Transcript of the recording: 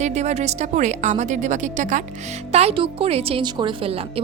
দেওয়া ড্রেসটা পরে আমাদের দেওয়া কেকটা কাট, তাই টুক করে চেঞ্জ করে ফেললাম।